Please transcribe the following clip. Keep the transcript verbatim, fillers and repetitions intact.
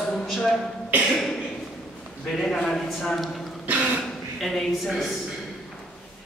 Funtsa beregana ditzan ene hitzez.